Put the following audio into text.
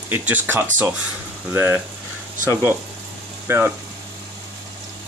It just cuts off there. So I've got about